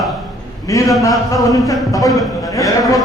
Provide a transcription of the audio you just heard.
ನೀರನ್ನ ಸರ್, ಒಂದ್ ನಿಮಿಷ ತಗೊಳ್ಬೇಕು ನಾನು.